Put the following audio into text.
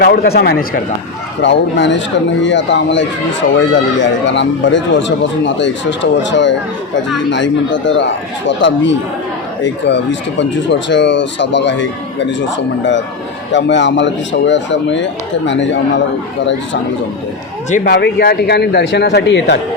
Crowd कसा manage करता? Crowd manage करणं ही आता आम्हाला ॲक्च्युली सवय झालेली आहे, कारण आम्ही बरेच वर्षापासून, आता 61 वर्ष आहे त्याची नाही म्हणता तर स्वतः मी एक 20 ते 25 वर्ष सहभाग आहे गणेशोत्सव मंडळात. त्यामुळे आम्हाला ती सवय असल्यामुळे ते मॅनेज आम्हाला करायची चांगलं जमतं आहे. जे भाविक या ठिकाणी दर्शनासाठी येतात.